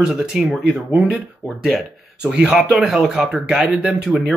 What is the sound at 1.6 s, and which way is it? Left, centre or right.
Speech, centre.